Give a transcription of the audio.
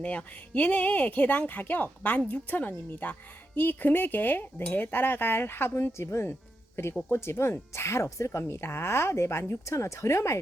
얘네 개당 가격 16,000원입니다. 이 금액에 네, 따라갈 화분집은 그리고 꽃집은 잘 없을 겁니다. 네, 16,000원 저렴할.